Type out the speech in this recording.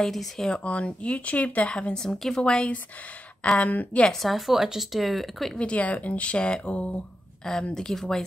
Ladies here on YouTube, they're having some giveaways. Yeah, so I thought I'd just do a quick video and share all the giveaways.